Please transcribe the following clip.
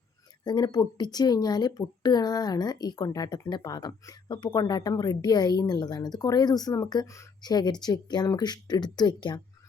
അതിങ്ങനെ പൊട്ടിച്ച് കഴിഞ്ഞാൽ പൊട്ടുകയാണ് ഈ കൊണ്ടാട്ടത്തിന്റെ പാകം. അപ്പോൾ കൊണ്ടാട്ടം റെഡിയായി എന്നുള്ളതാണ്. ഇത് കുറേ ദിവസം നമുക്ക് ശേഖരിച്ച് വെക്കാം, നമുക്ക് എടുത്ത് വെക്കാം.